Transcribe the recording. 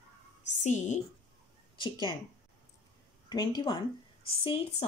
C. Chicken. 21. Seeds.